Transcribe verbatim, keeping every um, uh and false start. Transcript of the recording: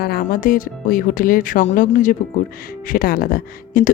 আর আমাদের ওই হোটেলের সংলগ্ন যে পুকুর সেটা আলাদা, কিন্তু।